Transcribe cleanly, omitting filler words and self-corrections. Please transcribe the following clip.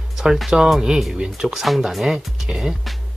설정이 왼쪽 상단에 이렇게.